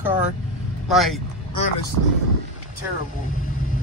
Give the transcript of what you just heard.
Car. Like, honestly, terrible.